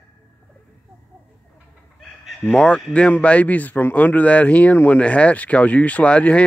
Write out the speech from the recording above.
Mark them babies from under that hen when they hatch, because you slide your hand.